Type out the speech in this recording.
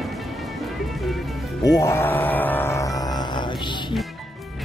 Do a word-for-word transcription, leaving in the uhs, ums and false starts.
우와, 씨.